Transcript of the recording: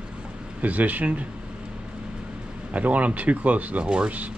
Positioned. I don't want them too close to the horse.